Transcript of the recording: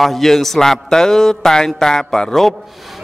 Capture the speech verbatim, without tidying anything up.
យើងស្លាប់ទៅតែងតែប្រារព្ធ។